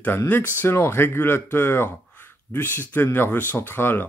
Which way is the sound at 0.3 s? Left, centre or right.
Left.